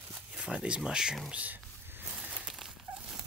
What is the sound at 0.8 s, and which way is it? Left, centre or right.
Speech, centre.